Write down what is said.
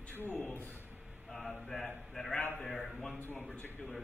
Tools that are out there, and one tool in particular.